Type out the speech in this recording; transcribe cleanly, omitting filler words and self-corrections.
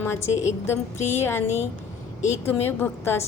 रामाचे एकदम प्रिय आणि एकमेव भक्त.